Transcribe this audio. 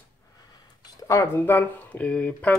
İşte ardından pen.